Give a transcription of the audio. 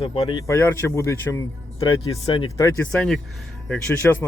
Поярче буде, ніж третій Сценік. Третій Сценік, якщо чесно,